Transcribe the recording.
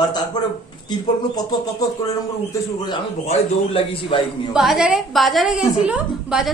আর তারপরে তিরপলগুলো পথ পথ পথ পথ করে এরকম করে উঠতে শুরু করেছে। আমি ভয়ে দৌড় লাগিয়েছি বাইক নিয়ে। বাজারে গেছিল, বাজার।